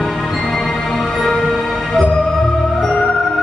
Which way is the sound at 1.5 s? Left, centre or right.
Centre.